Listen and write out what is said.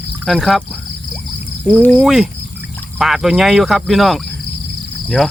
นั่นครับ อุ้ย ปลาตัวใหญ่อยู่ครับพี่น้อง เดี๋ยว